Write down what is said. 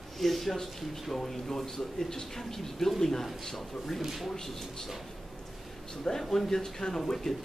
It just keeps going and going. So it just kind of keeps building on itself. It reinforces itself. So that one gets kind of wicked.